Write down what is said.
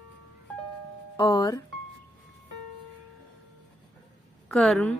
और कर्म।